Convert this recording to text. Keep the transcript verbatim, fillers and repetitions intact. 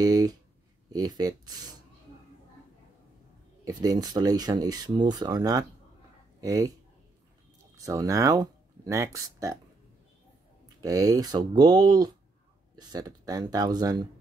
If it's if the installation is smooth or not. Okay, so now next step. Okay, so goal, set it to ten thousand.